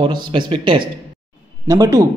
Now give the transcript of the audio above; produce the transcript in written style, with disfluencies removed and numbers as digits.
For specific test. Number 2.